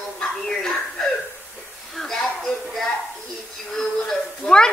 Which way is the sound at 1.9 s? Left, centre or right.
Centre.